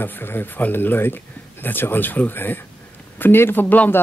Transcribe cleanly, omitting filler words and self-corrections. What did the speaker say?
Vonden leuk dat ze ons vroegen. Hè? Verneder voor Blanda.